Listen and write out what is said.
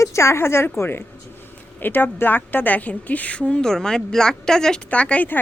4000 করে। এটা ব্ল্যাকটা দেখেন কি সুন্দর, মানে ব্ল্যাকটা জাস্ট তাকাই।